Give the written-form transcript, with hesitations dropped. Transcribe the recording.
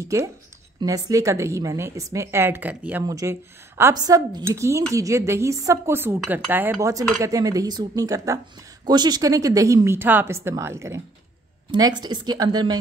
के नेस्ले का दही मैंने इसमें ऐड कर दिया। मुझे आप सब यकीन कीजिए दही सबको सूट करता है। बहुत से लोग कहते हैं हमें दही सूट नहीं करता, कोशिश करें कि दही मीठा आप इस्तेमाल करें। नेक्स्ट इसके अंदर मैं